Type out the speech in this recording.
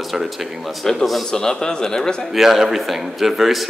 I started taking lessons. Beethoven sonatas and everything? Yeah, everything. Very